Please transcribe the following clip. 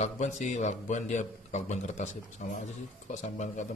Lakban sih, lakban dia lakban kertas itu sama aja sih. Kalau sampai kata.